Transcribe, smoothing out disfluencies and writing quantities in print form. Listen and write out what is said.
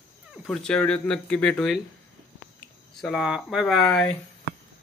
पुढच्या व्हिडिओत नक्की भेट होईल. चला, बाय बाय.